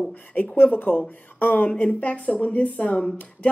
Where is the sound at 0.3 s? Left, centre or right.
Left.